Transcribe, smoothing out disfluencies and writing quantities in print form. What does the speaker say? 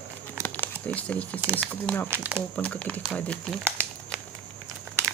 तो इस तरीके से इसको भी मैं आपको ओपन करके दिखा देती हूँ।